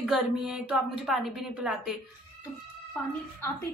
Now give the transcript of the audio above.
गर्मी है तो आप मुझे पानी भी नहीं पिलाते, तो पानी आप ही।